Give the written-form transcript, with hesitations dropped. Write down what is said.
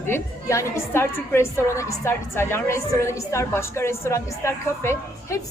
Yani ister Türk restoranı, ister İtalyan restoranı, ister başka restoran, ister kafe, hepsi.